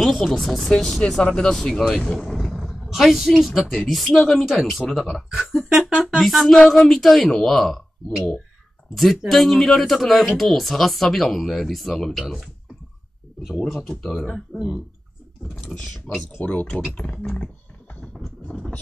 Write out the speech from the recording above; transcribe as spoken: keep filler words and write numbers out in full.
のほど率先してさらけ出していかないと。配信し、だってリスナーが見たいのそれだから。リスナーが見たいのは、もう、絶対に見られたくないことを探す旅だもんね、リスナーが見たいの。じゃあ俺が取ってあげる。あ、うん。よし、まずこれを取ると。うん。